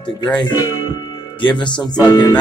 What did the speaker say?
The Great. Giving some fucking.